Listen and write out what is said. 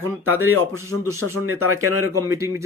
এখন তাদের এই অপশাসন দুঃশাসন নিয়ে তারা কেন এরকম মিটিং?